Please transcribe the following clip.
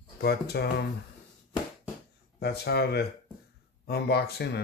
But that's how the unboxing.